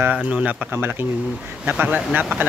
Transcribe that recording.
Ano, napakalaking.